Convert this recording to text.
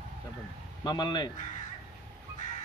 మమ్మల్ని.